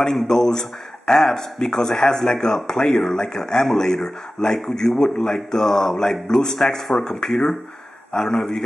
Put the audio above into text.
Running those apps because it has like a player, like an emulator, like you would like the BlueStacks for a computer. I don't know if you